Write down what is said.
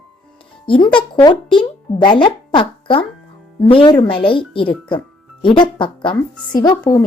இந்த கோட்டின் வலப்பக்கம் மேருமலை இருக்கும், இடப்பக்கம் சிவபூமி.